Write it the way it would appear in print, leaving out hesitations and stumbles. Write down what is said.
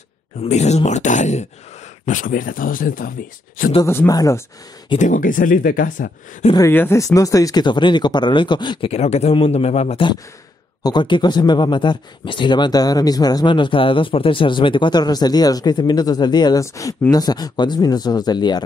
Un virus mortal. Nos convierte a todos en zombies. Son todos malos. Y tengo que salir de casa. En realidad no estoy esquizofrénico, paranoico, que creo que todo el mundo me va a matar. O cualquier cosa me va a matar. Me estoy levantando ahora mismo las manos cada 2 por 3 a las 24 horas del día, a los 15 minutos del día, no sé, ¿cuántos minutos del día?